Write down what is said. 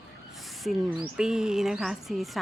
สิ้นปีนะคะ